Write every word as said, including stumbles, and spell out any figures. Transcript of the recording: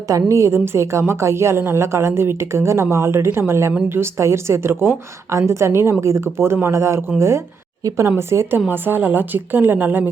தண்ணி எதுவும் சேர்க்காம கையால் நல்லா கலந்து விட்டுக்குங்க. நம்ம ஆல்ரெடி நம்ம லெமன் ஜூஸ், தயிர் சேர்த்துருக்கோம். அந்த தண்ணி நமக்கு இதுக்கு போதுமானதாக இருக்குங்க. இப்போ நம்ம சேர்த்த மசாலாலாம் சிக்கனில் நல்லா.